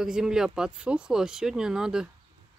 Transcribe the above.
Земля подсохла, сегодня надо